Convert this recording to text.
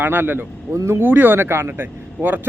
കാണാമല്ലോ, ഒന്നും കൂടി ഓനെ കാണട്ടെ. കുറച്ച്.